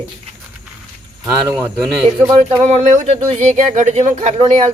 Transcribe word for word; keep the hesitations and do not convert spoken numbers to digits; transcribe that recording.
હારું, વાંધો નહીં. એક તો પાછું તમારા મનમાં એવું થતું છે કે આ ગઢજીમાં ખાટલો નહીં.